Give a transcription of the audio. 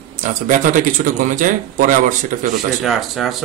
আচ্ছা, ব্যথাটা কিছুটা কমে যায়, পরে আবার সেটা ফেরত আসে। সেটা আসছে।